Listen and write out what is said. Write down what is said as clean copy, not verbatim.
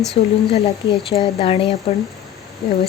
सोलून झाला की याच्या दाणे आपण व्यवस्थित.